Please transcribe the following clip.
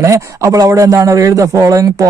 അപ്പോൾ അവിടെ എന്താണ്? Read the following.